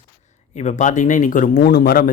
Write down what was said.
இப்போ பார்த்தீங்கன்னா இன்றைக்கி ஒரு 3 மரம்.